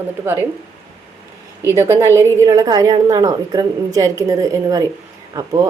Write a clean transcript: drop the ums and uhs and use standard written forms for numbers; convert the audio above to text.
വന്നിട്ട് പറയും, ഇതൊക്കെ നല്ല രീതിയിലുള്ള കാര്യമാണെന്നാണോ വിക്രം വിചാരിക്കുന്നത് എന്ന് പറയും. അപ്പോൾ